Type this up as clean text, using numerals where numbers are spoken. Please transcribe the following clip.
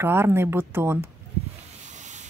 Шикарний бутон.